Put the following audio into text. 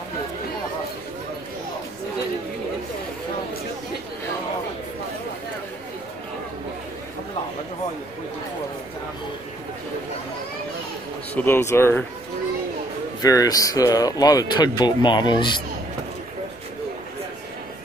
So those are various, a lot of tugboat models.